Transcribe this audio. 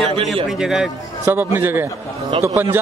अपनी जगह, सब अपनी जगह। तो पंजाब।